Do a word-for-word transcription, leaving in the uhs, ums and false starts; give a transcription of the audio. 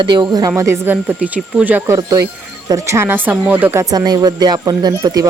देवघरामध्येच गणपतीची पूजा करतोय. तर छान असा मोदकाचा नैवेद्य आपण गणपती.